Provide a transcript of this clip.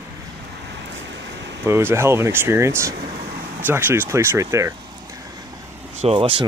But it was a hell of an experience. It's actually his place right there. So a lesson